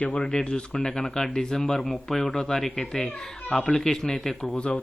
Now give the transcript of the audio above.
చివరి డేట్ చూసుకుంటే కనుక డిసెంబర్ 31వ తారీఖు అయితే అప్లికేషన్ అయితే క్లోజ్ అవుతుంది.